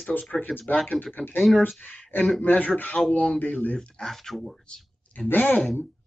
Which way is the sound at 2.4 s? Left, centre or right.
Left.